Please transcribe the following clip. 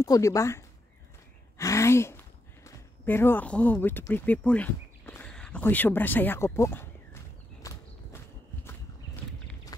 Ko, di ba? Ay, pero ako, beautiful people, ako'y sobra saya ko po.